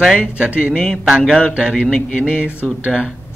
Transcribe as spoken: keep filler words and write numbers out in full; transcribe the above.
Jadi ini tanggal dari N I K ini sudah.